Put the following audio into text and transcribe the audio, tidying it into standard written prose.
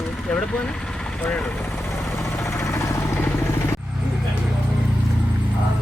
എവിടെ പോകാനാ? പുഴയുടെ.